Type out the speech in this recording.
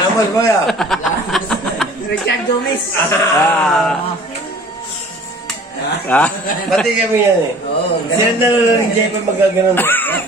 Amos boy ah. Richard Gomez. Ah. Ah. Pati kami yan eh. Oo. Sila na lang ni Jeff magkaganon.